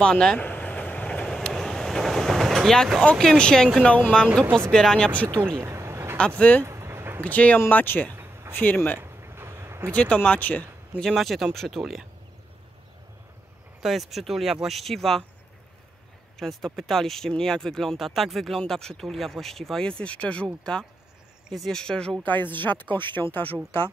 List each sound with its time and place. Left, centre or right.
0.0 s speech: centre
0.5 s vehicle: centre
3.2 s speech: centre
5.4 s a sound: right
6.1 s speech: centre
6.6 s a sound: right
7.2 s speech: left
9.0 s a sound: right
9.9 s speech: centre
11.0 s speech: centre
13.8 s speech: centre
16.3 s speech: centre
22.2 s speech: left